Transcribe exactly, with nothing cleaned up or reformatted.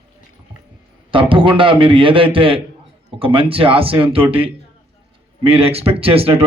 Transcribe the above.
తప్పకుండా మీరు ఏదైతే ఒక మంచి ఆశయంతో మీరు ఎక్స్పెక్ట్ చేసినటువంటి.